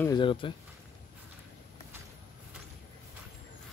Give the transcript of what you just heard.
এই জায়গাতে।